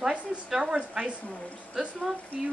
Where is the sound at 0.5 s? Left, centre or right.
Centre.